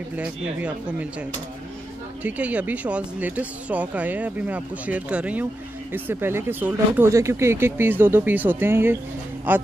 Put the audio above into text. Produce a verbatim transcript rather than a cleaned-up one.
Black में भी आपको मिल जाएगा। ठीक है, ये अभी shawls latest stock आया है, अभी मैं आपको शेयर कर रही हूँ इससे पहले कि सोल्ड आउट हो जाए, क्योंकि एक एक पीस दो दो पीस होते हैं ये।